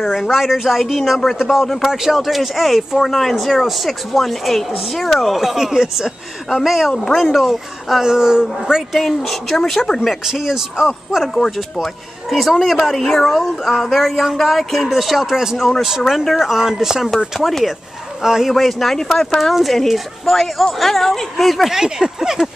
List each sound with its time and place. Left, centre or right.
0.0 s speech: centre
8.0 s a man's voice: centre
8.9 s speech: centre
10.2 s a man's voice: centre
11.8 s a man's voice: centre
17.4 s speech: centre
18.2 s a man's voice: centre
18.5 s speech: centre
21.7 s a man's voice: centre